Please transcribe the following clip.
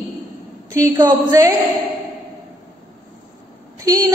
Thick object, thin.